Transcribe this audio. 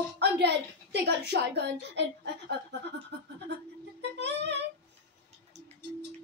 I'm dead. They got a shotgun and.